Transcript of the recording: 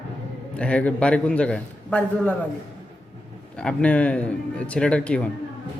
হ্যাঁ, বাড়ি কোন জায়গায়? বাড়ি দোলা বাড়ি। আপনি ছেলেটার কি হন?